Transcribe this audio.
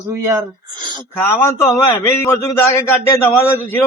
શું યાર? ખાવાનું તો હવે અમે મરચું દાગે કાઢે, તમારે તો શીરો.